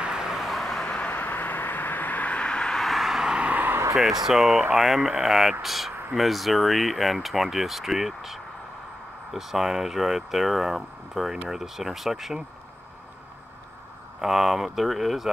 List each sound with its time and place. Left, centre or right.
0.0 s vehicle: centre
0.8 s vehicle: centre
1.1 s vehicle: left; by 2.8 s centre
2.8 s vehicle: centre
3.3 s a sound: right
3.9 s speech: centre
14.2 s speech: centre